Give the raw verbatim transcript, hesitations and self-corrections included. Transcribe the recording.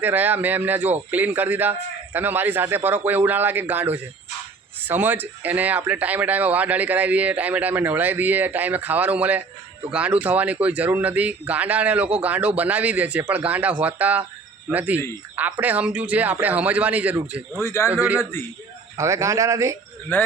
રહ્યા. મેં એમને જો ક્લીન કરી દીધા. તમે મારી સાથે ફરો, કોઈ એવું ના લાગે કે ગાંડો છે. સમજ એને આપણે ટાઈમે ટાઈમે વાળ ડાળી કરાવી દઈએ, ટાઈમે ટાઈમે નવડાવી દઈએ, ટાઈમે ખાવાનું મળે તો ગાંડું થવાની કોઈ જરૂર નથી. ગાંડાને લોકો ગાંડો બનાવી દે છે, પણ ગાંડા હોતા નથી. આપણે સમજવું છે, આપણે સમજવાની જરૂર છે. હું ગાંડો નથી. હવે ગાંડા નથી. નહીં.